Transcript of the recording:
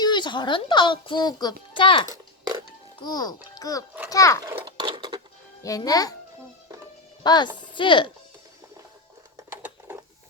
잘한다. 구급차. 구급차. 얘는 버스.